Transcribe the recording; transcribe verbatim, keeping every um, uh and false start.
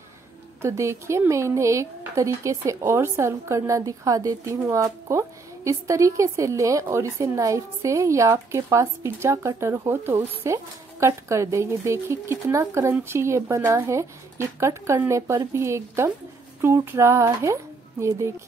तो देखिए मैं इन्हें एक तरीके से और सर्व करना दिखा देती हूँ आपको। इस तरीके से लें और इसे नाइफ से या आपके पास पिज्जा कटर हो तो उससे कट कर दें। ये देखिए कितना क्रंची ये बना है, ये कट करने पर भी एकदम टूट रहा है। ये देखिए।